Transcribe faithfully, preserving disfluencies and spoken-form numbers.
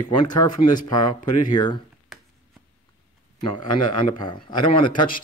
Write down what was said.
Take one card from this pile, put it here. No, on the, on the pile. I don't want to touch